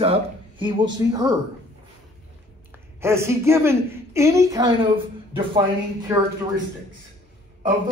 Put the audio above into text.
Up, he will see her. Has he given any kind of defining characteristics of the